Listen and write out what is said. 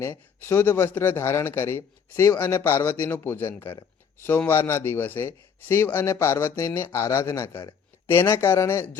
શુદ્ધ વસ્ત્ર ધારણ કરી શિવ અને પાર્વતીનું પૂજન કર. સોમવારના દિવસે શિવ અને પાર્વતીની આરાધના કર. તેના કારણે.